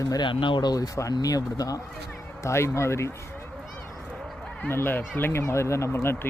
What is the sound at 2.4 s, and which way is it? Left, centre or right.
Speech, left.